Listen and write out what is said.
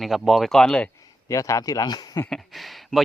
นี่ครับบอกไปก่อนเลย เดี๋ยวถามทีหลัง บ่